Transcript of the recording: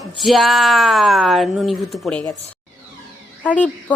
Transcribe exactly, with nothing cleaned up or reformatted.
যা, ননিভূতু পড়ে গেছে। আরে।